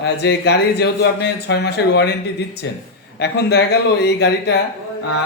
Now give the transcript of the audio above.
যে গাড়ি যেহেতু আপনি 6 মাসের ওয়ারেন্টি দিচ্ছেন, এখন দেখা গেল এই গাড়িটা।